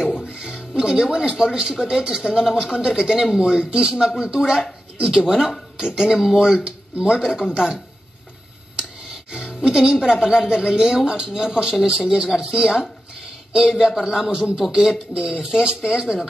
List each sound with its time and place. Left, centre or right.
0.3 s music: centre
0.7 s speech: centre
8.7 s music: centre
10.5 s speech: centre
14.6 s speech: centre